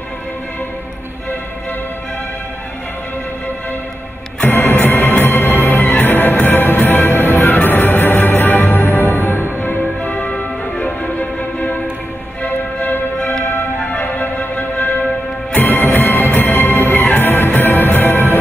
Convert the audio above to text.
(no speech)